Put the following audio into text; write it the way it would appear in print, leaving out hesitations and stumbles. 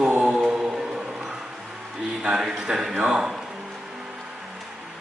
또 이 날을 기다리며.